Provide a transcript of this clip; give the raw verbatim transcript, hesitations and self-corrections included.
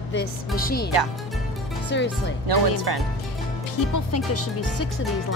This machine. Yeah. Seriously. I mean, No one's friend. People think there should be six of these.